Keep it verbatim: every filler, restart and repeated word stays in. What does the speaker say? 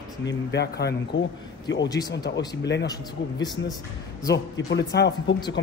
Neben Berghain und Co. Die O Gs unter euch, die Millennials schon zugucken, wissen es. So, die Polizei auf den Punkt zu kommen.